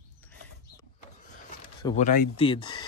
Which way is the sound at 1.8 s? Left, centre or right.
Centre.